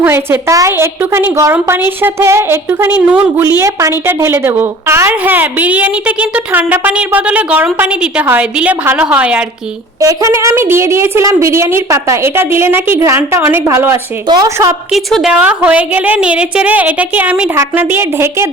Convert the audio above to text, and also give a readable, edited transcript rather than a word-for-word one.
হয়েছে, তাই একটুখানি গরম পানির সাথে একটুখানি নুন গুলিয়ে পানিটা ঢেলে দেবো। আর হ্যাঁ, বিরিয়ানিতে কিন্তু ঠান্ডা পানির বদলে গরম পানি দিতে হয়, দিলে ভালো হয় আর কি। এখানে আমি দিয়ে দিয়েছিলাম বিরিয়ানির পাতা, এটা দিলে নাকি ঘ্রাণটা অনেক ভালো আসে। তো সবকিছু দেওয়া হয়ে গেলে নেড়েচেড়ে এটাকে আমি ঢাকনা দিয়ে ঢেকে।